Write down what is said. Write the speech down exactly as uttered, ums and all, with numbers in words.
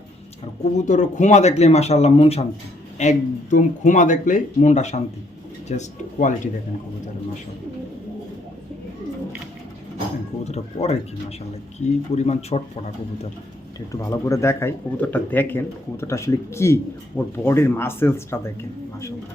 আর কবুতরের খুমা দেখলে মাশাল্লাহ মন শান্তি, একদম খুমা দেখলেই মনটা শান্তি। জাস্ট কোয়ালিটি দেখেন কবুতরের মাশাল্লাহ। কবুতরটা পরে কি মাশাল্লাহ, কি পরিমাণ ছটপটা কবুতর। এটা একটু ভালো করে দেখাই, কবুতরটা দেখেন, কবুতরটা আসলে কি, ওর বডির মাসেলসটা দেখেন মাশাল্লাহ।